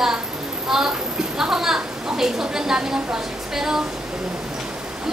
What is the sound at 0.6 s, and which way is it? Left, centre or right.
A woman's voice, centre.